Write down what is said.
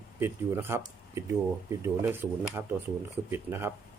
ปิดอยู่นะครับ ปิดอยู่ ปิดอยู่เลข0นะครับ ตัว0คือปิดนะครับ